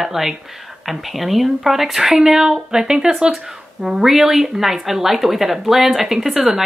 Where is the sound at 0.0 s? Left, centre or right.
Centre.